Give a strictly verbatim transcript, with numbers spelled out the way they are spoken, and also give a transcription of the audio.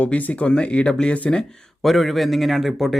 O B സിക്ക് ഒന്ന്, E W എസിന് ഒരൊഴിവ് എന്നിങ്ങനെയാണ് റിപ്പോർട്ട്.